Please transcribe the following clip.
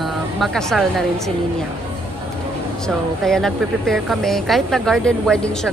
Makasal na rin si Ninya. So, kaya nagpe-prepare kami. Kahit na garden wedding siya.